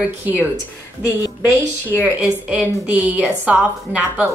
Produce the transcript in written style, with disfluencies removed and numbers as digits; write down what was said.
Cute. The beige here is in the soft Nappa.